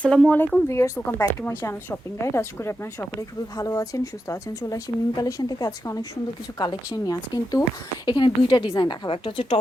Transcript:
আসসালামু আলাইকুম viewers, welcome back to my channel Shopping Guide. আশা করি আপনারা সকলেই খুবই ভালো আছেন, সুস্থ আছেন। চলে আসি মিম কালেকশন থেকে আজকে অনেক সুন্দর কিছু কালেকশন নিয়ে। আজ কিন্তু এখানে দুইটা ডিজাইন দেখাবো, একটা হচ্ছে টপ।